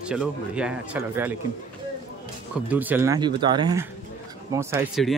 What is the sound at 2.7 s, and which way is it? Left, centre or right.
Speech, centre.